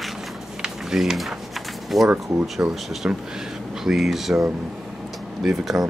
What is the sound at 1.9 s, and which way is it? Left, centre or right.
Speech, centre.